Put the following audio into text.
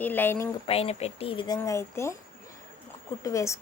Lining పైన పెట్టి ఈ విధంగా అయితే కుట్టు వేసుకో.